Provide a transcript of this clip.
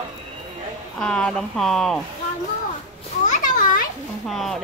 Đồng hồ. Ủa đâu rồi? Đồng hồ.